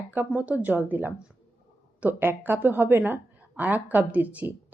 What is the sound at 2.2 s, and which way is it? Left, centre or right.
A woman's voice, right.